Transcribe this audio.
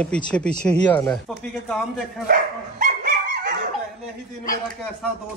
पीछे पीछे ही आना है। पप्पी के काम देखा, ये पहले ही दिन मेरा कैसा दोस्त।